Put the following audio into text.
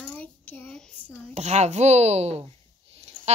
4, 5. Bravo.